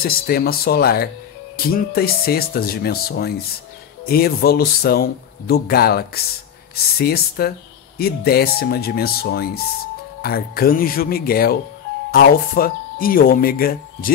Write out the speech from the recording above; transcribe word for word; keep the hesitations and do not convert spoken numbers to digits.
Sistema solar, quinta e sexta dimensões, evolução do Galax, sexta e décima dimensões, Arcanjo Miguel, Alfa e Ômega de